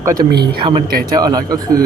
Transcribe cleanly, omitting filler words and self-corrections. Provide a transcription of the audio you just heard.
ก็จะมีข้าวมันไก่เจ้าอร่อยก็คือ